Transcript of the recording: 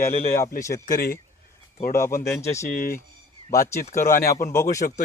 आलेले आपले शेतकरी, थोडं आपण त्यांच्याशी बातचीत करू आणि आपण बघू शकतो.